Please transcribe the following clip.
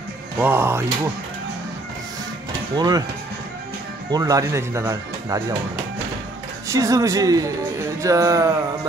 와, 이거 오늘 날이 내진다. 날이야 오늘. 시승시 자.